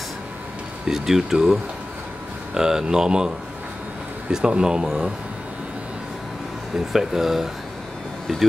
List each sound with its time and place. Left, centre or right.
0.8 s speech: centre
6.7 s speech: centre